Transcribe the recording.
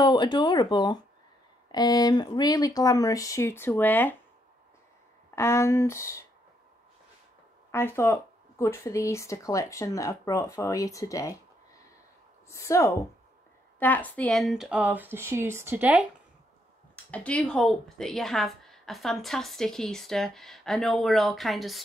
Adorable. Really glamorous shoe to wear, and I thought good for the Easter collection that I've brought for you today. So that's the end of the shoes today. I do hope that you have a fantastic Easter. I know we're all kind of